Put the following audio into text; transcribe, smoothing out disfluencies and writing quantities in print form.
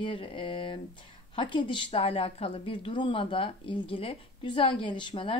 Bir hak edişle alakalı bir durumla da ilgili güzel gelişmeler.